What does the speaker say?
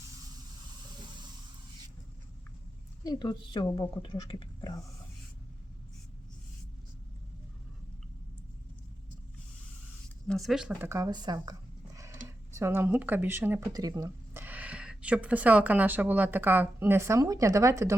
І тут з цього боку трошки підправимо. У нас вийшла така веселка. Все, нам губка більше не потрібна. Щоб веселка наша була така не самотня, давайте.